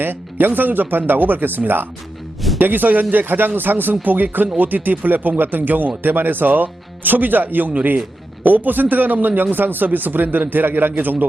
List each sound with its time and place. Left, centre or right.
0.1 s a man's voice: right